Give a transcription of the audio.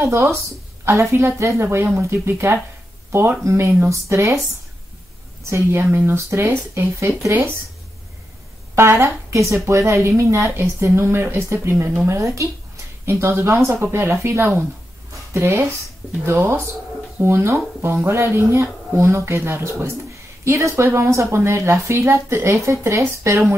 2, a la fila 3 le voy a multiplicar por menos 3, sería menos 3 F3, para que se pueda eliminar este número, este primer número de aquí. Entonces vamos a copiar la fila 1, 3, 2, 1, pongo la línea 1, que es la respuesta. Y después vamos a poner la fila F3, pero